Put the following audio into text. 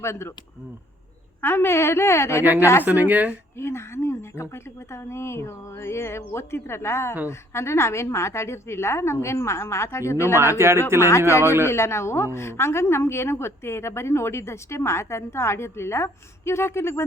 ಬಂದ್ರು. ಆಮೇಲೆ ಆಗ ಹೆಂಗ ಅನಿಸ್ತು ನಿಂಗೆ? ಏ, ನಾನು ಇವ್ನ ಯಾಕಪ್ಪ ಇಲ್ಲಿಗೆ ಬರ್ತಾವನೆ, ಓದ್ತಿದ್ರಲ್ಲ ಅಂದ್ರೆ ನಾವೇನ್ ಮಾತಾಡಿರ್ಲಿಲ್ಲ, ನಮ್ಗೇನ್ ಮಾತಾಡಿರ್ಲಿಲ್ಲ. ಮಾತಾಡಿರ್ತಿಲ್ಲ ನೀವು ಯಾವಾಗ್ಲೂ. ಮಾತಾಡಿರ್ಲಿಲ್ಲ ನಾವು. ಹಂಗಾಗಿ ನಮ್ಗೇನು ಗೊತ್ತೇ ಇಲ್ಲ, ಬರೀ ನೋಡಿದ್ದಷ್ಟೇ, ಮಾತಂತೂ ಆಡಿರ್ಲಿಲ್ಲ. ಇವ್ರು ಯಾಕೆ ಇಲ್ಲಿಗೆ?